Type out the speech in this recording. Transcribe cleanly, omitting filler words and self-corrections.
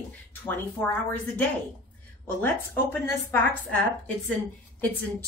24 hours a day. Well, let's open this box up. It's in